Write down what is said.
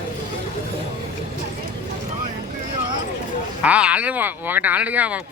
Already ఒకటి ఆల్రెడీగా.